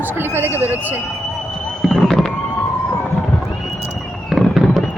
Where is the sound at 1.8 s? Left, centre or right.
Centre.